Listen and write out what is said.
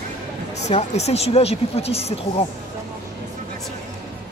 Essaye celui-là, j'ai plus petit si c'est trop grand.